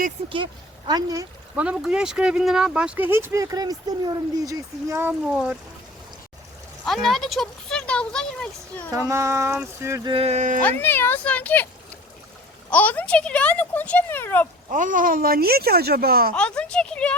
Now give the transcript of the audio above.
Diyeceksin ki anne bana bu güneş kreminden al, başka hiçbir krem istemiyorum diyeceksin Yağmur. Anne hadi çabuk sür de havuza girmek istiyorum. Tamam sürdüm. Anne ya sanki ağzım çekiliyor anne, konuşamıyorum. Allah Allah, niye ki acaba? Ağzım çekiliyor.